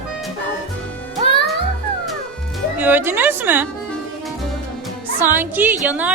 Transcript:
Gördünüz mü? Sanki yanar.